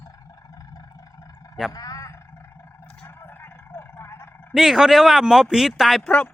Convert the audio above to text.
ยับ นี่เขาเรียกว่าหมอผีตายเพราะ